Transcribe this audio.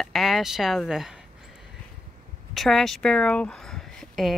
Ash out of the trash barrel.